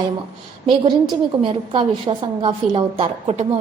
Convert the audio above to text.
మీ గురించి మీకు మెరుగ్గా విశ్వాసంగా ఫీల్ అవుతారు. కుటుంబం.